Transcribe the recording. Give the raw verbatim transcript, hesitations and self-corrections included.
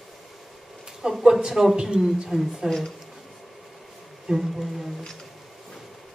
헛꽃으로 핀 전설, 윤보현.